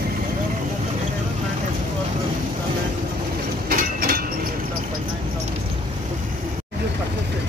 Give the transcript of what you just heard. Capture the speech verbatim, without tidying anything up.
Purchase.